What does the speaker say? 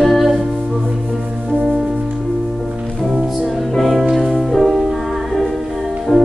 For you to make you feel my love.